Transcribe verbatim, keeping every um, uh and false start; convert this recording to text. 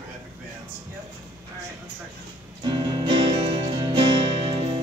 Epic bands. Yep. All right, let's start.